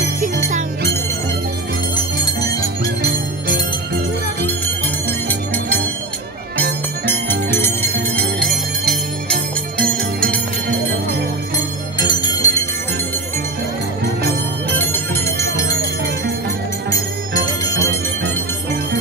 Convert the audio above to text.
치는 사람이.